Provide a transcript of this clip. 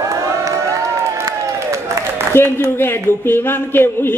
କେନ୍ ଯୁଗେ ଗୋପୀମାନକେ ମୁହିଁ।